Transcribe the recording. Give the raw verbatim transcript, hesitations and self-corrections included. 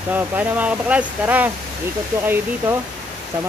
So paano mga kabaklas? Tara, ikot ko kayo dito.